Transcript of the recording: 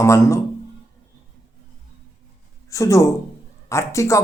সামান্য। শুধু আর্থিক।